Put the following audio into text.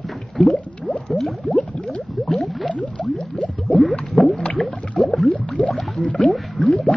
(no speech)